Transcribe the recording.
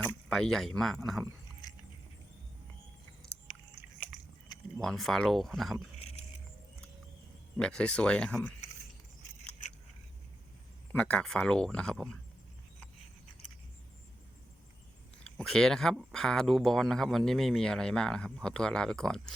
ครับใบใหญ่มากนะครับ บอนฟาโลนะครับ แบบสวยๆนะครับ หน้ากากฟาโลนะครับผม โอเคนะครับ พาดูบอลนะครับ วันนี้ไม่มีอะไรมากนะครับ ขอตัวลาไปก่อน